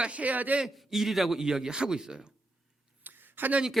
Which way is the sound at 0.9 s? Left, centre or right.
Centre.